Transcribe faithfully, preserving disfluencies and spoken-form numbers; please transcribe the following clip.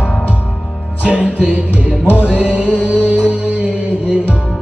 Gente che muore.